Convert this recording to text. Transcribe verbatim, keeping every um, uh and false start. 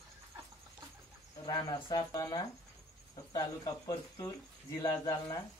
राहणार साताना, तालुका परतूर, जिल्हा जालना.